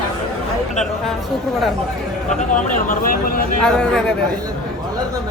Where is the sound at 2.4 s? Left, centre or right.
Left.